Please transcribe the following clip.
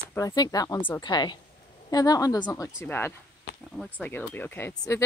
But I think that one's okay. Yeah, that one doesn't look too bad. That one looks like it'll be okay.